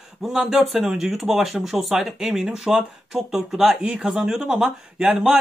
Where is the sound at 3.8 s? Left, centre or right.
Right.